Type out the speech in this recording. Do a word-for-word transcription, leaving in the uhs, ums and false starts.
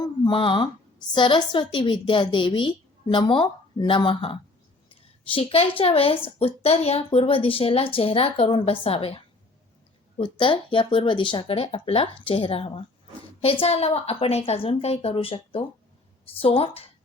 मा सरस्वती विद्यादेवी नमो नमः. शिकायच्या वेळेस उत्तर या पूर्व दिशेला चेहरा करून बसावे. उत्तर या पूर्व दिशाकडे आपला चेहरा हवा. ह्याच्या अलावा आपण एक अजून काही करू शकतो. सोंठ.